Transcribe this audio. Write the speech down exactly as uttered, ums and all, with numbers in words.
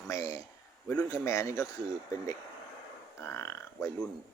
แมร์วัยรุ่นขแมร์นี่ก็คือเป็นเด็ก อ่าวัยรุ่น